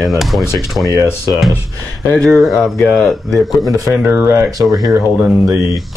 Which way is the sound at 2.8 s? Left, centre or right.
Centre.